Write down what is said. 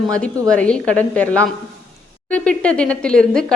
மதிப்பு வரையில் கடன் பெறலாம். குறிப்பிட்ட தினத்திலிருந்து.